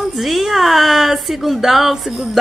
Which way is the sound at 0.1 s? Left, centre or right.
Centre.